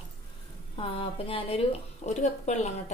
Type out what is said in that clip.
അപ്പോൾ ഞാനൊരു കപ്പ് വെള്ളം കേട്ടോ.